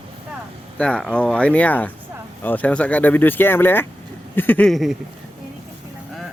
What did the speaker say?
Tak. Tak. Oh, hari ni lah. Oh, saya masuk kat ada video sikit kan boleh eh?